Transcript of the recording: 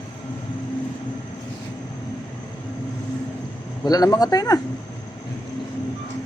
Wala na mga tayo na.